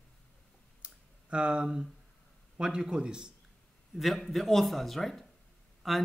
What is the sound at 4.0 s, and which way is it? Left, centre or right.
Speech, centre.